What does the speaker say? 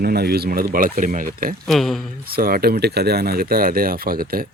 ನಾವು ಯೂಸ್ ಮಾಡೋದು ಭಾಳ ಕಡಿಮೆ ಆಗುತ್ತೆ. ಸೊ ಆಟೋಮೆಟಿಕ್ ಅದೇ ಆನ್ ಆಗುತ್ತೆ, ಅದೇ ಆಫ್ ಆಗುತ್ತೆ.